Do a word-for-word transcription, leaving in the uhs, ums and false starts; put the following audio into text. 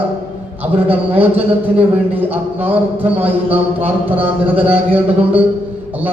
അവരുടെ മോചനത്തിന് വേണ്ടി ആത്മാർത്ഥമായി നാം പ്രാർത്ഥനാ നിരതരാകേണ്ടതുണ്ട്. അള്ളാഹു.